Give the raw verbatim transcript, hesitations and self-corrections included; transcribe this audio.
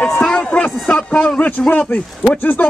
It's time for us to stop calling rich and wealthy, which is no